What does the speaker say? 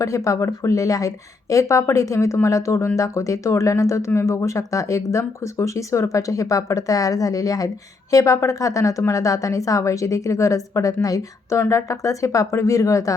हे पापड फुललेले आहेत. एक पापड इथे मी तुम्हाला तोडून दाखवते. तोडल्यानंतर तुम्ही बघू शकता एकदम खुसखुशीत स्वरूपाचे हे पापड तयार झालेले आहेत. हे पापड खाताना तुम्हाला दाताने चावायची देखील गरज पडत नाही. तोंडात टाकताच हे पापड विरघळतात.